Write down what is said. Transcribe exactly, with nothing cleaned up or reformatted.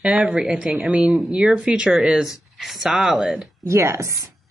Everything. I mean, your future is solid. Yes.